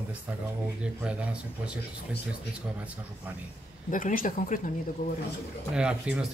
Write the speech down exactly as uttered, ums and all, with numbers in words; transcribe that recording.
Bundestaga ovdje koja je danas u posjetu Splitu i Splitsko-dalmatinskoj županiji. Dakle, ništa konkretno nije dogovoreno. Ne, aktivnosti.